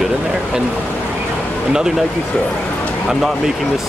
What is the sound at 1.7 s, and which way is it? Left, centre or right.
Speech, centre.